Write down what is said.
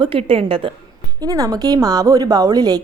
കിട്ടേണ്ടത്. ഇനി നമുക്ക് ഈ മാവ് ഒരു ബൗളിലേക്ക്